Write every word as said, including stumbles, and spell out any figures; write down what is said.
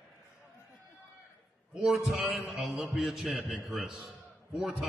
Four-time Olympia champion, Chris. Four-time.